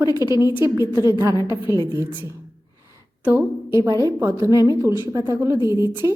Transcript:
করে কেটে নিয়েছি, ভেতরের ধানাটা ফেলে দিয়েছি। তো এবারে প্রথমে আমি তুলসী পাতাগুলো দিয়ে দিচ্ছি।